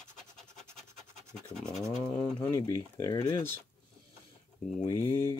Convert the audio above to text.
Come on, honeybee. There it is. We